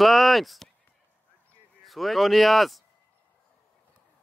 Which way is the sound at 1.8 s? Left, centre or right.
Centre.